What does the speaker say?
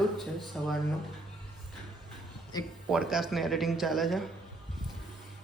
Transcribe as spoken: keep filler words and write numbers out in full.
જ છે સવારનું. એક પોડકાસ્ટની એડિટિંગ ચાલે છે.